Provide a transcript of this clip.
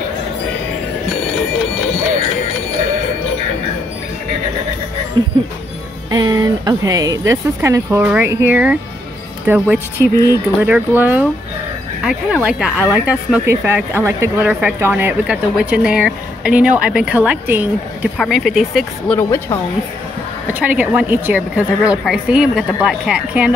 And okay, this is kind of cool right here. The WitchTV glitter globe. I kind of like that. I like that smoky effect. I like the glitter effect on it. We got the witch in there. And you know, I've been collecting Department 56 little witch homes. I try to get one each year because they're really pricey. We got the black cat candle.